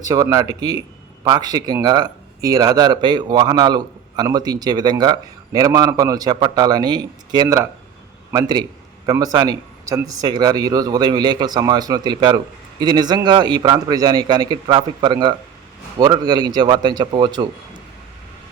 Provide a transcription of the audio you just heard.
చివరి నాటికి పాక్షికంగా ఈ రహదారిపై వాహనాలు అనుమతించే విధంగా నిర్మాణ పనులు చేపట్టాలని కేంద్ర మంత్రి పెమ్మసాని చంద్రశేఖర్ గారు ఈరోజు ఉదయం విలేకరుల సమావేశంలో తెలిపారు. ఇది నిజంగా ఈ ప్రాంత ప్రజానీకానికి ట్రాఫిక్ పరంగా ఊరట కలిగించే వార్త అని చెప్పవచ్చు.